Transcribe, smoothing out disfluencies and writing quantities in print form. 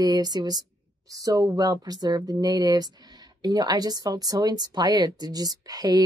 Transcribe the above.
It was so well preserved, the natives. You know, I just felt so inspired to just pay